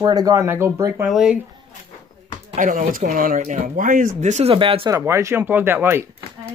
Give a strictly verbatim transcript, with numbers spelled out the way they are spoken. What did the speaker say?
Swear to God, and I go break my leg. I don't know what's going on right now. Why is this is a bad setup? Why did she unplug that light?